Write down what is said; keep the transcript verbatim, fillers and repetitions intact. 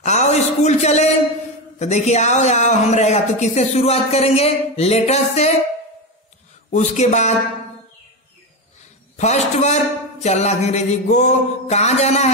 आओ स्कूल चले, तो देखिए आओ आओ हम रहेगा तो किससे शुरुआत करेंगे? Let us से। उसके बाद फर्स्ट वर्ब चलना अंग्रेजी गो, कहाँ जाना है?